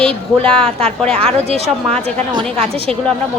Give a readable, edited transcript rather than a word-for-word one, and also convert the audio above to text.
এই ভোলা, তারপরে আরও যেসব মাছ এখানে অনেক আছে সেগুলো আমরা।